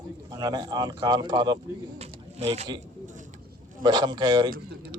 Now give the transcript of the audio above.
അങ്ങനെ ആ കാൽപാദം നീക്കി വിഷം കയറി.